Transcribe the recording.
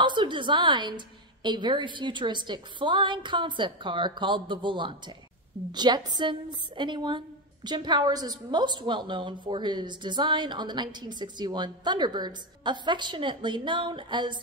Also designed a very futuristic flying concept car called the Volante. Jetsons, anyone? Jim Powers is most well known for his design on the 1961 Thunderbirds, affectionately known as